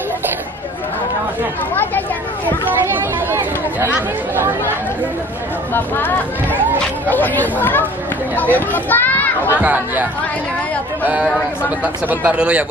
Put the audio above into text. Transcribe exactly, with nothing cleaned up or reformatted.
Ya, Bapak. Yang yatim? Oh, bukan, ya. Eh, sebentar, sebentar dulu ya, Bu.